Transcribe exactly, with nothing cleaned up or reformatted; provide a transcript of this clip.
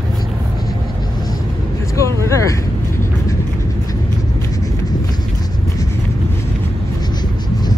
Let's go over there.